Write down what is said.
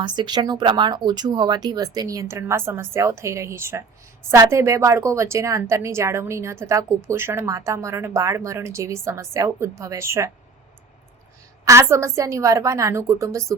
શિક્ષણનું પ્રમાણ ઓછું હોવાથી વસ્તી નિયંત્રણમાં સમસ્યાઓ થઈ રહી છે. સાથે બે બાળકો વચ્ચેના અંતરની જાળવણી ન થતાં કુપોષણ, માતા મરણ, બાળ મરણ જેવી સમસ્યાઓ ઉદ્ભવે છે. આ સમસ્યા નિવારવા નાનું કુટુંબ.